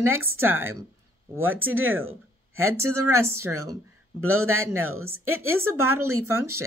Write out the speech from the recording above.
Next time, what to do? Head to the restroom, blow that nose. It is a bodily function.